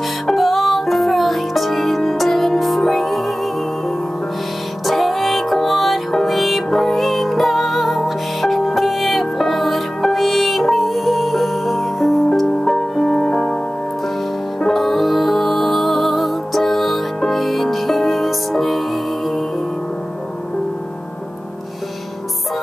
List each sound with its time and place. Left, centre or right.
0.0 s music: centre
4.8 s music: centre
14.6 s music: centre